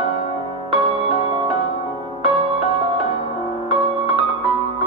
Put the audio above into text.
(no speech)